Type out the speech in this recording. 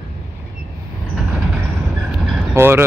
और।